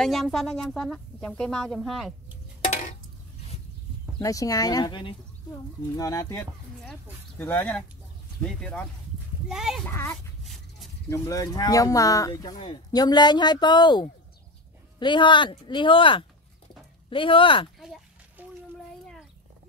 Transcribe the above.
ញ៉ាំសិនណាញ៉ាំសិនណាចាំគេមកចាំហើយនៅឆ្ងាយណា គេនេះណាណាទៀតគេលែងណានេះទៀតអត់ លេងអត់ ខ្ញុំលេងហើយ ខ្ញុំមក និយាយចឹងឯង ខ្ញុំលេងហើយពូលីហួរលីហួរលីហួរ ពូខ្ញុំលេងហើយ។